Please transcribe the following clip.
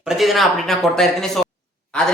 ಪ್ರತಿದಿನ ಅಪ್ಡೇಟ್ ನ ಕೊಡ್ತಾ ಇರ್ತೀನಿ. ಸೊ ಆದ್ರೆ.